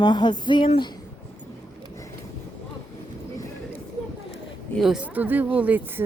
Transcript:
Магазин. І ось туди вулиця.